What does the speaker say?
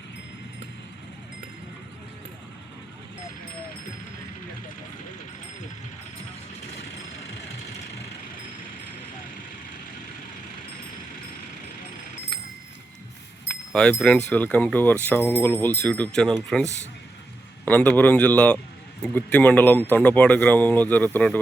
Hi friends, welcome to Varsha Ongole bulls YouTube channel. Friends, Anantapuram జిల్లా గుత్తి మండలం తొండపాడు గ్రామంలో జరుగుతున్నటువంటి.